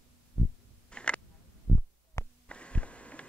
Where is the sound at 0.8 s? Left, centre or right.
Left.